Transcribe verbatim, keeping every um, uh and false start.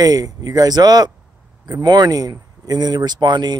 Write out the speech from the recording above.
Hey, you guys up? Good morning. And then they're responding.